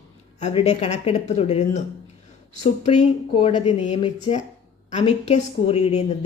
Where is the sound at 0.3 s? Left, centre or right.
Left.